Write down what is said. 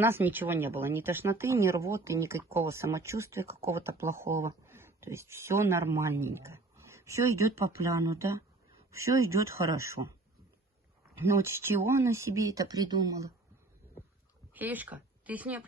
У нас ничего не было, ни тошноты, ни рвоты, никакого самочувствия какого-то плохого. То есть все нормальненько. Все идет по плану, да? Все идет хорошо. Но вот с чего она себе это придумала? Феюшка, ты с ней.